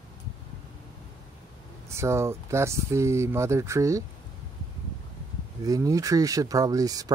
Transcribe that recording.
So that's the mother tree. The new tree should probably sprout.